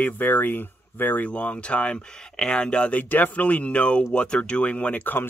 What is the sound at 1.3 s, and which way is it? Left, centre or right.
Speech, centre.